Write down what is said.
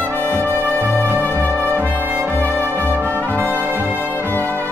(no speech)